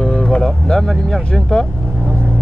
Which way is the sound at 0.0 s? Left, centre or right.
Centre.